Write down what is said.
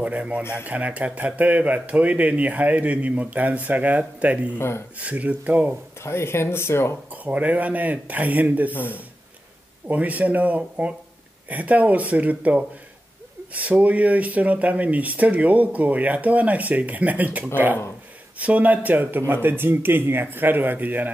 これもなかなか、例えばトイレに入るにも段差があったりすると、大変ですよ。これはね、大変です。お店の下手をすると、そういう人のために一人多くを雇わなくちゃいけないとか、そうなっちゃうとまた人件費がかかるわけじゃない。